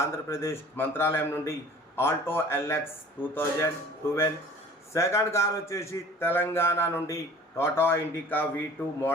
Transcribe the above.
ఆంధ్రప్రదేశ్ మంత్రాలయం నుండి Alto LX 2012. Second car వచ్చేసి తెలంగాణ నుండి టాటా ఇండికా V2.